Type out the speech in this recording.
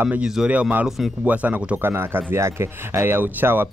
Amejizolea umaarufu mkubwa sana kutokana na kazi yake ya uchawa.